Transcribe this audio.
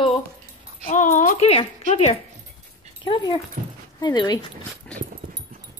Oh, come here. Come up here. Come up here. Hi, Louie.